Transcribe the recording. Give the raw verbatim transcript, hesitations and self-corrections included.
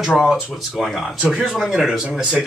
Draw, it's what's going on. So here's what I'm gonna do is I'm gonna say